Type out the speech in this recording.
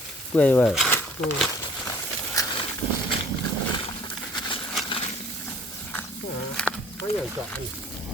เปื่อยไว้ เขาอย่างเจาะอัน